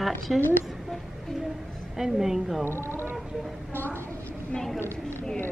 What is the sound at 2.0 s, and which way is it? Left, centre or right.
Speech, centre.